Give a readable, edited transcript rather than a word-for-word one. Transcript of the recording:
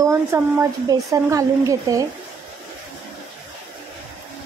2 चम्मच बेसन घालून घेते.